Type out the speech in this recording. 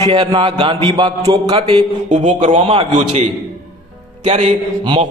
શહેરના ગાંધીબાગ ચોક ખાતે ઊભો કરવામાં આવ્યો છે. ત્યારે.